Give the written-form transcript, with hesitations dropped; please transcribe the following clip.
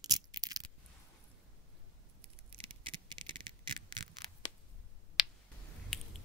(no speech)